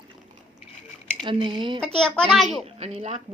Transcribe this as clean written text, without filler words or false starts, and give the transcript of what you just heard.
อันนี้ กระเจี๊ยบก็ได้อยู่ อันนี้ราก